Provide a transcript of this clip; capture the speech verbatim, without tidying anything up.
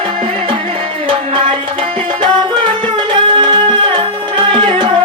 आई किती सांगू तुला नाही.